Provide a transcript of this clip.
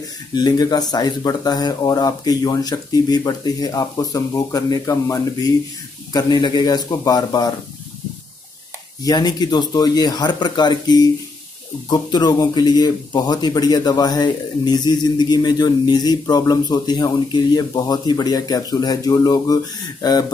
लिंग का साइज बढ़ता है और आपके यौन शक्ति भी बढ़ती है, आपको संभोग करने का मन भी करने लगेगा इसको बार बार। यानी कि दोस्तों ये हर प्रकार की गुप्त रोगों के लिए बहुत ही बढ़िया दवा है। निजी ज़िंदगी में जो निजी प्रॉब्लम्स होती हैं उनके लिए बहुत ही बढ़िया कैप्सूल है। जो लोग